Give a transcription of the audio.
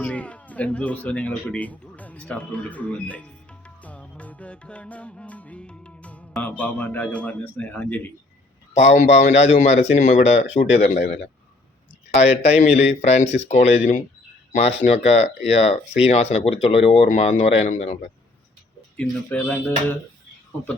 2 ദിവസം ഞങ്ങളെ കൂടി സ്റ്റാഫ് റൂമിൽ ഫുള്ളുണ്ടായി. പാവം രാജകുമാരന് സ്നേഹാഞ്ജലി. പാവം പാവം രാജകുമാരൻ സിനിമ ഇവിടെ ഷൂട്ട് ചെയ്തിട്ടുണ്ടായിരുന്നില്ല. ആ ടൈമിൽ ഫ്രാൻസിസ് കോളേജിനും മാഷിനും ഒക്കെ ഈ ശ്രീനിവാസനെ കുറിച്ചുള്ള ഒരു ഓർമ്മ എന്ന് പറയാൻ എന്താണുള്ളത്? ഇന്നിപ്പോൾ ഏതാണ്ട്.